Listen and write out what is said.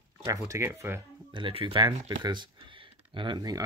Raffle ticket for the electric van because I don't think